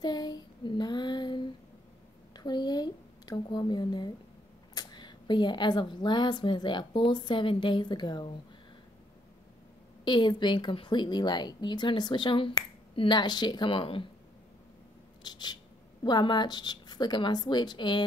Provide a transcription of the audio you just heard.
Wednesday, 9/28. Don't quote me on that. But yeah, as of last Wednesday, a full 7 days ago, it has been completely like, you turn the switch on, not shit come on. Why am I flicking my switch and